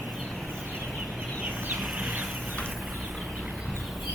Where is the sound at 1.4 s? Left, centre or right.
Right.